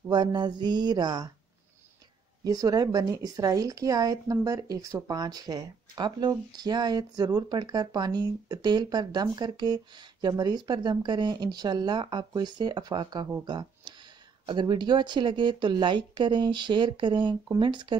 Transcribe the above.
व नज़ीरा। ये सूरह बनी इसराइल की आयत नंबर 105 है। आप लोग यह आयत ज़रूर पढ़कर पानी तेल पर दम करके या मरीज़ पर दम करें, इंशाअल्लाह आपको इससे अफाका होगा। अगर वीडियो अच्छी लगे तो लाइक करें, शेयर करें, कमेंट्स करें।